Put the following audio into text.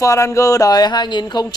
Ranger đời 2000.